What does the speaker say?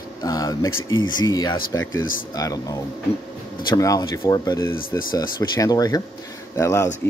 Makes it easy aspect is, I don't know the terminology for it, but is this switch handle right here that allows